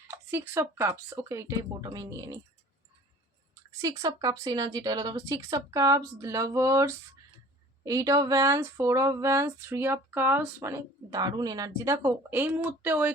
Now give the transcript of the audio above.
Six of cups, ওকে, এইটাই বটমে নিয়ে নিই। Six of cups এনার্জিটা এলো। দেখো, Six of Cups, Lovers, Eight of Wands, Four of Wands, Three of Cups, মানে দারুণ এনার্জি। দেখো, এই মুহূর্তে ও।